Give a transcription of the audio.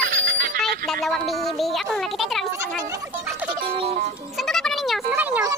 Ay, dalawang bibi. Akong nakita ito lang sa unahan. Chicken wings. Sundukan ko na ninyo, sundukan ninyo.